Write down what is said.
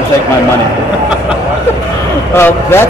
Take my money. Well, that.